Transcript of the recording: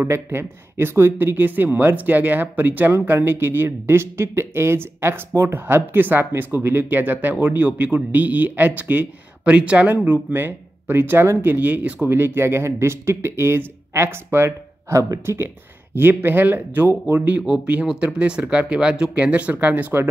Product है इसको एक तरीके से मर्ज किया गया है परिचालन करने के लिए district as export hub के साथ में इसको विलय किया जाता है। ODOP को DEH के परिचालन रूप में परिचालन के लिए इसको विलय किया गया है district as expert hub. ठीक है, ये पहल जो ODOP है उत्तर प्रदेश सरकार के बाद जो केंद्र सरकार ने इसको